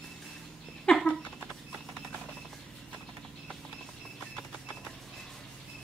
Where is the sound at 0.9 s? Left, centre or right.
Centre.